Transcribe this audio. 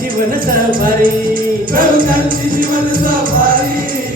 जीवन safari. करू त्यांची जीवन safari.